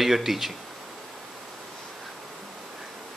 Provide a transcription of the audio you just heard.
You're teaching.